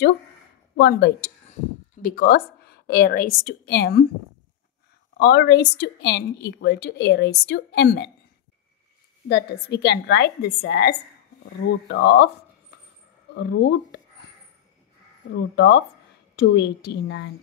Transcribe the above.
To 1 by 2, because a raised to m all raised to n equal to a raised to mn. That is, we can write this as root of root of 289.